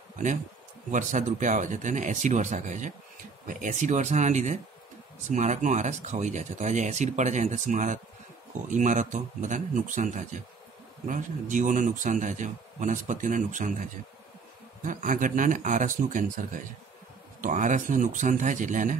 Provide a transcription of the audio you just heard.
અને વરસાદ રૂપે આવે છે, તેને એસિડ વર્ષા કહે છે. હવે એસિડ વર્ષાના લીધે સ્મારકનો આરસ ખવાઈ જાય છે. તો આ જે એસિડ પડે છે એનાથી સ્મારકો, ઇમારતો બધાને નુકસાન થાય છે, બરાબર છે? જીવોને નુકસાન થાય છે, વનસ્પતિઓને નુકસાન થાય છે. આ ઘટનાને આરસનું કેન્સર કહે છે. તો આરસને નુકસાન થાય છે એટલે એને